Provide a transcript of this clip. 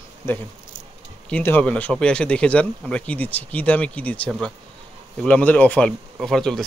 দেখেন, কিনতে হবে না, শপে এসে দেখে যান আমরা কি দিচ্ছি, কি দামে কি দিচ্ছি আমরা। এগুলো আমাদের অফার চলতেছে।